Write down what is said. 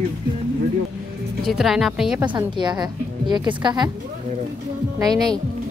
जी तो रायना आपने ये पसंद किया है, ये किसका है? नहीं नहीं।